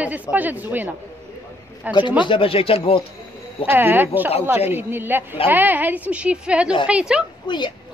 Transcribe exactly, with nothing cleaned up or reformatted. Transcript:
Spa جات زوينة. كتلبس دابا جاي حتى البوط وقديمي بوط آه ان شاء الله عاوتاني. بإذن الله. آه هذه تمشي في هذه الوقيته. oui.